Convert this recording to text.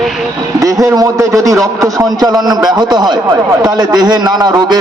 দেহের মধ্যে যদি রক্ত সঞ্চালন ব্যাহত হয় তাহলে দেহে নানা রোগের।